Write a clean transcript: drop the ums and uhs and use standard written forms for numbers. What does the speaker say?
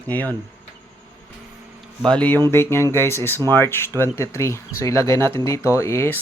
Ngayon. Bali yung date ngayon guys is March 23. So ilagay natin dito is